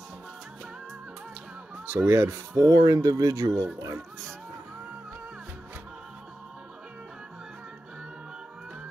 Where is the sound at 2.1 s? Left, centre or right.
Right.